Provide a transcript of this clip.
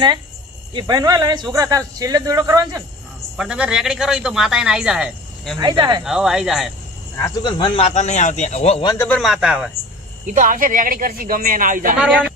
ને એ ભાઈ નો લાય છોકરા, તાર છેલ્લે દોડો કરવાનો છે ને. પણ તમે રેકડી કરો, ઈ તો માતા એને આવી જાહે. એમ. આઈ જાહે. હવ, આવી જાહે. આ શું કે મન માતા નહીં આવતી, વન જબર માતા આવે. ઈ તો આવશે, રેકડી કરશી, ગમે એને આવી જાહે. તમારો.